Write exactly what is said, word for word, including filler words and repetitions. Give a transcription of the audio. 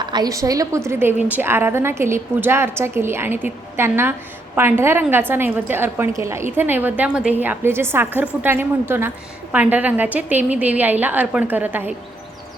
आई शैलपुत्री देवींची आराधना केली, पूजा अर्चा केली आणि ती त्यांना पांढऱ्या रंगाचा नैवेद्य अर्पण केला. इथे नैवेद्यामध्ये हे आपले जे साखर फुटाणे म्हणतो ना पांढऱ्या रंगाचे, ते मी देवी आईला अर्पण करत आहे.